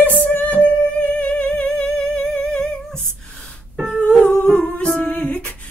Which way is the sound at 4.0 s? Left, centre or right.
Left.